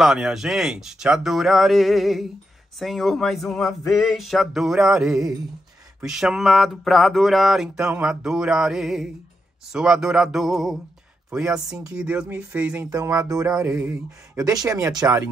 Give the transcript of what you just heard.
Lá, minha gente, te adorarei, Senhor, mais uma vez te adorarei. Fui chamado pra adorar, então adorarei. Sou adorador, foi assim que Deus me fez, então adorarei. Eu deixei a minha tiarinha.